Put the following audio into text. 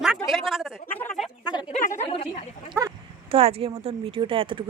তো আজকের মতন ভিডিওটা এতটুকু।